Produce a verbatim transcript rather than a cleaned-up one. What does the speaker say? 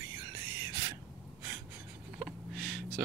You live. So.